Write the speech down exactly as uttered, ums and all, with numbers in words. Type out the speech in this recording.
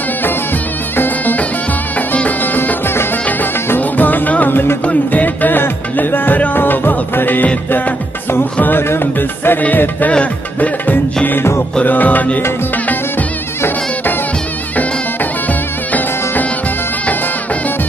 Kobana min gundete li ber ava ferête, sûxarim bi serête bi İncîl û Quranê.